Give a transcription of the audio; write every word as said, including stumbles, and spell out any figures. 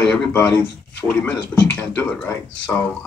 Everybody forty minutes, but you can't do it, right? So.